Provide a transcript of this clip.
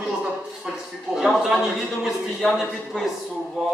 Було там сфальсифіковано. Я в даній відомості я не підписував.